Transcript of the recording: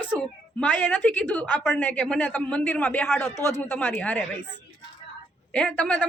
શું માએ નથી કીધું આપણને કે મને તમે મંદિરમાં બેહાડો તો જ હું તમારી હારે રહીશ. એ તમે.